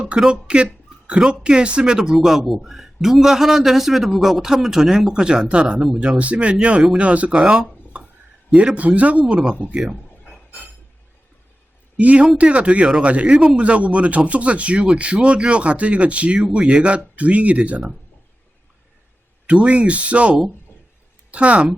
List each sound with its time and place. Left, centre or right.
0.2 s a man's voice: centre
5.7 s a man's voice: centre
6.0 s speech: right
11.9 s speech: right
19.5 s speech: right